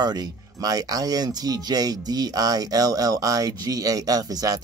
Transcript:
My INTJ DILLIGAF is at